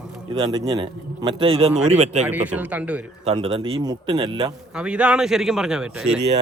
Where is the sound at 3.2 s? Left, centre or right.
Centre.